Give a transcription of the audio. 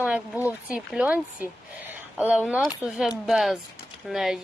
Як було в цій пльонці, але у нас уже без неї.